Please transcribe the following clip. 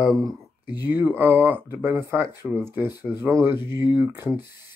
You are the benefactor of this as long as you can.